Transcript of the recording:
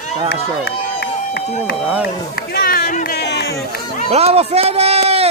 Cazzo. Tiro magari. Grande! Bravo Fede!